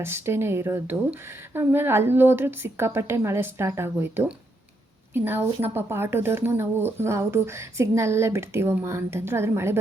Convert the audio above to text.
ಅಷ್ಟೇ ಇರೋದು. ಆಮೇಲೆ ಅಲ್ಲೋದ್ರೆ ಸಿಕ್ಕಾಪಟ್ಟೆ ಮಳೆ ಸ್ಟಾರ್ಟ್ ಆಗೋಯಿತು. ಇನ್ನು ಅವ್ರನ್ನ ಪಾಪ ಆಟೋದವ್ರನ್ನೂ ನಾವು, ಅವರು ಸಿಗ್ನಲ್ಲೇ ಬಿಡ್ತೀವಮ್ಮ ಅಂತಂದರು. ಆದರೆ ಮಳೆ.